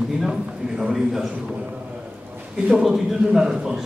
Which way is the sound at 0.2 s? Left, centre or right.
Centre.